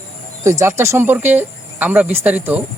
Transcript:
তো এই জাতটা সম্পর্কে আমরা বিস্তারিত।